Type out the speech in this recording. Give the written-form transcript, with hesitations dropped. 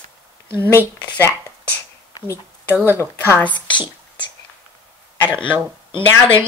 Make that. Make the little paws cute. I don't know. Now they're